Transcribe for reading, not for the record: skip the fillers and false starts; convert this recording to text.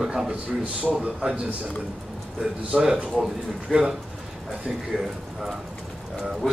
Countries really saw the urgency and the desire to hold the union together. I think.